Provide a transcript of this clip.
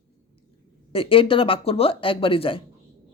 এই 8 দ্বারা ভাগ করবো, একবারই যায়।